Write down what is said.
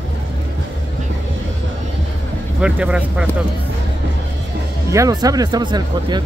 Un fuerte abrazo para todos. Y ya lo saben, estamos en el